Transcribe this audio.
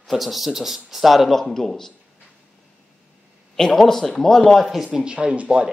Since I started knocking doors. And honestly, my life has been changed by that.